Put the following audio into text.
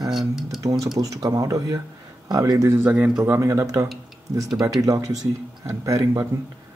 And the tone supposed to come out of here. I believe this is again programming adapter. This is the battery lock you see, and pairing button.